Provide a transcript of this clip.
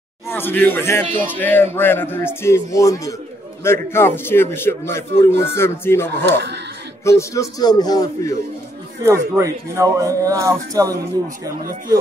Marson here with head coach Aaron Brand after his team won the Mecca Conference Championship tonight, 41-17 over Hough. Coach, just tell me how it feels. It feels great, you know, and I was telling the news camera, it feels